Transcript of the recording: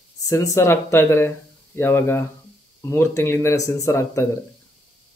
Sensor ಆಗ್ತಾ ಇದ್ದಾರೆ. ಯಾವಾಗ 3 ತಿಂಗಳಿಂದಲೇ ಸೆನ್ಸರ್ ಆಗ್ತಾ ಇದ್ದಾರೆ.